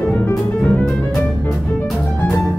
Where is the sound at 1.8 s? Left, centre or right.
Centre.